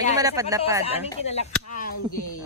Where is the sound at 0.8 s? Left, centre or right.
Centre.